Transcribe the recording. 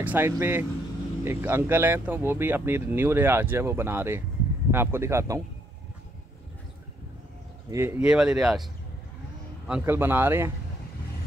Side पे एक uncle हैं, तो वो भी अपनी न्यू रिहाइश जो है वो बना रहे हैं। मैं आपको दिखाता हूँ, ये वाली रिहाइश अंकल बना रहे हैं।